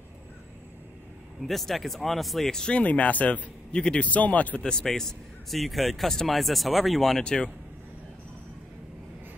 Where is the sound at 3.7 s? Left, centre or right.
Centre.